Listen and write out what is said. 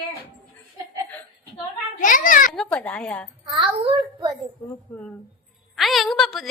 எங்க போகுது ஆயா? ஊருக்கு போகுது. ஆயா எங்க போகுது?